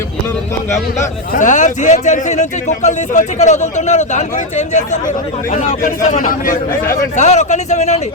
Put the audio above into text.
పునరుద్ధరణ కాకుండా. Sir, GHMC నుంచి కుక్కలు తీసుకొచ్చి ఇక్కడ వదులుతున్నారు. దాని గురించి ఏం చేస్తారు మీరు? అన్న, ఒక్క నిమిషం అన్న. సార్, ఒక్క నిమిషం వినండి.